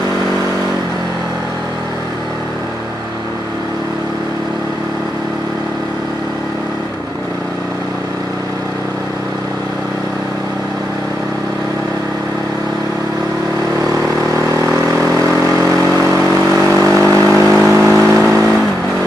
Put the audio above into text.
(no speech)